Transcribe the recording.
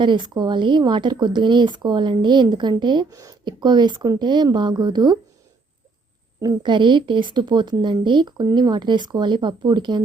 వేసుకోవాలి. వాటర్ కొద్దిగానే వేసుకోవాలండి, ఎందుకంటే ఎక్కువ వేసుకుంటే బాగోదు, కర్రీ టేస్ట్ పోతుందండి. కొన్ని వాటర్ వేసుకోవాలి పప్పు ఉడికేంత.